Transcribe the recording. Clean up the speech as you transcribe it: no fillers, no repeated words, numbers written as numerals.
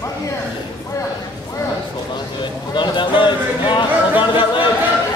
Hold on to it. Hold on to that leg. Hold on to that leg.